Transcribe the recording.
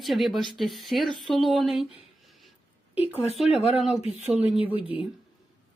Вибачте, сир солоний і квасоля варена в підсоленій воді.